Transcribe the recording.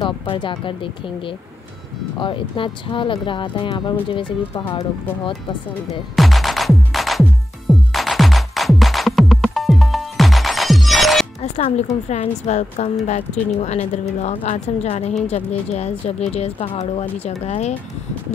Top पर जाकर देखेंगे। और इतना अच्छा लग रहा था यहाँ पर, मुझे वैसे भी पहाड़ों बहुत पसंद है। अस्सलाम वालेकुम friends, welcome back to new another vlog। आज हम जा रहे हैं जबल जैज़। जबल जैज़ पहाड़ों वाली जगह है।